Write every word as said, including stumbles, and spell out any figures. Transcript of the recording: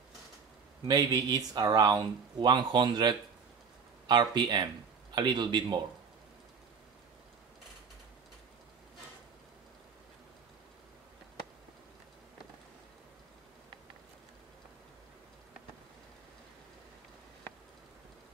Maybe it's around one hundred R P M, a little bit more.